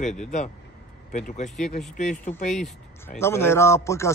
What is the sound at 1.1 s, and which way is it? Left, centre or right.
Speech, centre.